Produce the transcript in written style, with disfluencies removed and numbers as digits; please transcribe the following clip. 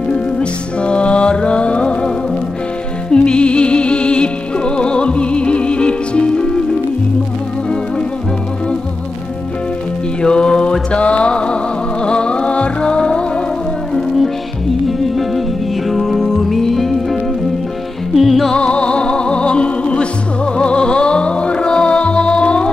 그 사랑 밉고 밉지만 여자라는 이름이 너무 서러워.